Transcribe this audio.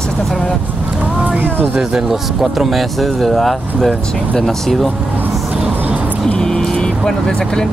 Esta enfermedad? Pues desde los 4 meses de edad de nacido. Y bueno, desde aquel